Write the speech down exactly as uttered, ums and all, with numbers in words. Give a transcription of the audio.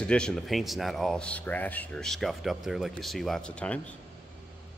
Addition, the paint's not all scratched or scuffed up there like you see lots of times.